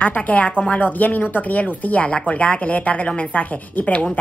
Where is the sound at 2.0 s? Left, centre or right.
Left.